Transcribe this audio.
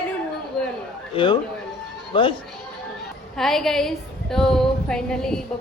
એવું બસ. Hi guys, તો finally.